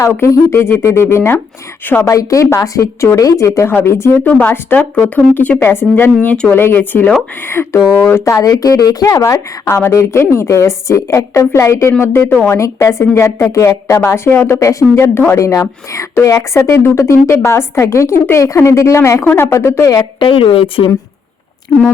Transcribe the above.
কাউকে হেঁটে যেতে দেবে না, সবাইকেই বাসের চড়েই যেতে হবে। যেহেতু বাসটা প্রথম কিছু প্যাসেঞ্জার নিয়ে চলে গেছিলো, তো তাদেরকে রেখে আবার আমাদেরকে নিতে এসছে। একটা ফ্লাইটের মধ্যে তো অনেক প্যাসেঞ্জার থাকে, একটা বাসে অত প্যাসেঞ্জার ধরে না, তো একসাথে দুটো তিনটে বাস থাকে, কিন্তু এখানে দেখলাম এখন আপাতত একটাই রয়েছে।